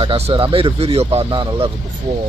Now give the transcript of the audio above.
Like I said, I made a video about 9/11 before.